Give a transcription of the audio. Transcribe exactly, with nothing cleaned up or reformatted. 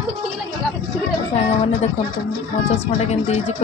ସାଙ୍ଗମାନେ, ଦେଖନ୍ତୁ ମୋ ଚଷମାଟା କେମିତି ହେଇଛି।